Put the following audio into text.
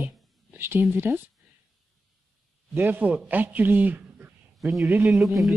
Verstehen Sie das? Therefore, actually, when you really look Wenn into